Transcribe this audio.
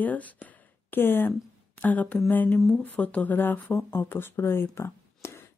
Και αγαπημένη μου φωτογράφο, όπως προείπα.